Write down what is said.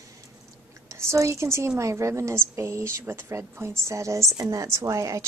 So you can see my ribbon is beige with red poinsettias, and that's why I